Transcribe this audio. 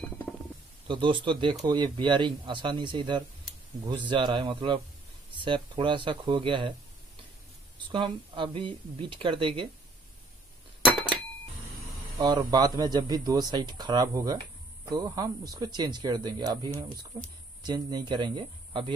तो दोस्तों देखो ये बियरिंग आसानी से इधर घुस जा रहा है, मतलब शेप थोड़ा सा खो गया है। उसको हम अभी बीट कर देंगे और बाद में जब भी दो साइड खराब होगा तो हम उसको चेंज कर देंगे। अभी हम उसको चेंज नहीं करेंगे। अभी।